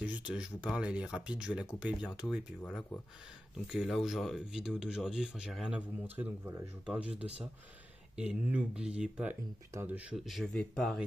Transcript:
C'est juste, je vous parle, elle est rapide, je vais la couper bientôt et puis voilà quoi. Donc là, vidéo d'aujourd'hui, enfin j'ai rien à vous montrer, donc voilà, je vous parle juste de ça. Et n'oubliez pas une putain de chose, je vais pas arrêter.